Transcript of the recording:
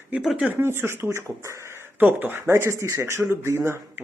І протягніть цю штучку. Тобто, найчастіше, якщо людина